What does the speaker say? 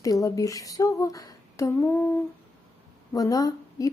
Більш всього, тому вона і.